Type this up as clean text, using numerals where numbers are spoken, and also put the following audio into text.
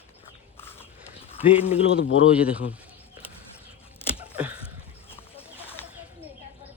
ভেন্ডিগুলো কত বড় হয়েছে দেখুন।